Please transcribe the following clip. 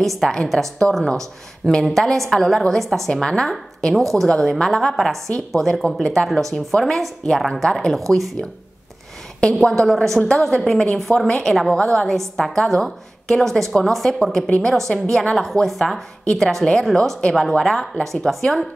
En trastornos mentales a lo largo de esta semana en un juzgado de Málaga para así poder completar los informes y arrancar el juicio. En cuanto a los resultados del primer informe, el abogado ha destacado que los desconoce porque primero se envían a la jueza y tras leerlos evaluará la situación.